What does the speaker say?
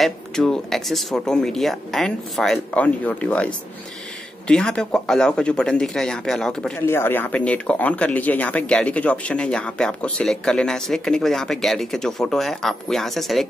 App to access photo media and file on your device. तो यहाँ पे आपको अलाउ का जो बटन दिख रहा है, यहाँ पे अलाउ के बटन लिया और यहाँ पे नेट को ऑन कर लीजिए। यहाँ पे गैलरी का जो ऑप्शन है यहाँ पे आपको सिलेक्ट कर लेना है। सिलेक्ट करने के बाद यहाँ पे गैलरी का जो फोटो है आपको यहाँ से सिलेक्ट।